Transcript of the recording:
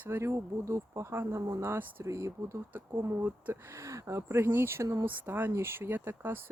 Сварю, буду в поганому настрої, буду в такому от пригніченому стані, що я така.